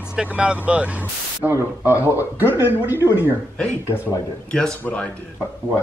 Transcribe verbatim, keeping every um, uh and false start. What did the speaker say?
Stick him out of the bush. I'm gonna go, uh, hello, Goodman, what are you doing here? Hey. Guess what I did? Guess what I did? Uh, what?